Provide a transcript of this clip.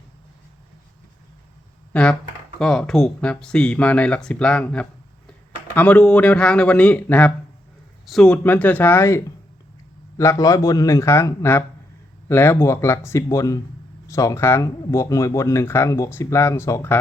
นะครับ ก็ถูกนะครับ4มาในหลัก10ล่างนะครับ เอามาดูแนวทางในวันนี้นะครับ สูตรมันจะใช้ หลักร้อยบน 1 ครั้งนะครับ แล้วบวกหลัก10บน 2 ครั้ง บวกหน่วยบน 1 ครั้ง บวก10ล่าง 2 ครั้ง